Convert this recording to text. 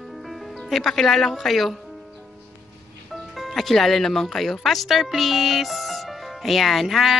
Ay, pakilala ko kayo. Ay, kilala naman kayo. Faster, please. Ayan, hi.